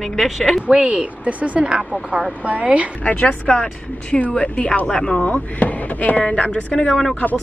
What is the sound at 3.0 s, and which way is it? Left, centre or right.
Speech, left.